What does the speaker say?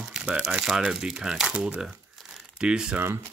But I thought it'd be kind of cool to do some.